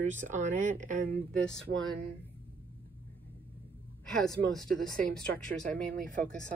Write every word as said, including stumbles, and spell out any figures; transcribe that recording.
On it, and this one has most of the same structures. I mainly focus on.